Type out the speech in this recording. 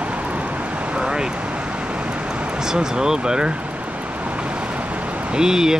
All right, this one's a little better. Hey.